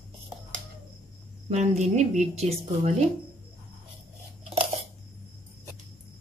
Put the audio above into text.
మనం దీన్ని బీట్ చేసుకోవాలి.